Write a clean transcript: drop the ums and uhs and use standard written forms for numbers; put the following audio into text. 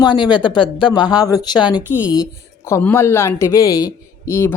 అనే పెద్ద మహావృక్షానికి కొమ్మల్లాంటివే ఈ.